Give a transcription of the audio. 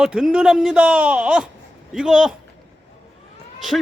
든든합니다. 이거.